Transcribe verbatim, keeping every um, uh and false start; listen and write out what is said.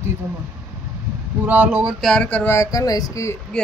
पूरा all over तैयार करवाया कर ना इसकी।